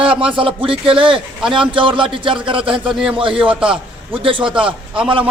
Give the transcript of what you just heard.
माणसाला पुढे केले आणि आमच्यावर लाठीचार्ज करायचा ह्यांचा नियम हे होता, उद्देश होता आम्हाला.